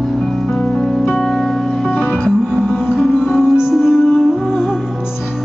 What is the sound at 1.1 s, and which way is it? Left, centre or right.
Music, centre.